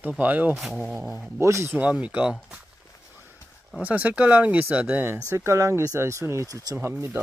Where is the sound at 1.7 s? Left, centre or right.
Centre.